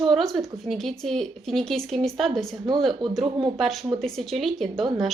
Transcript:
Розвитку фінікійські міста досягнули у другому-першому тисячолітті до нашої.